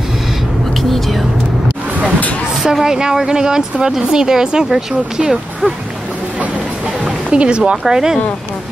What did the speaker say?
What can you do? So right now we're going to go into the World of Disney. There is no virtual queue. We can just walk right in.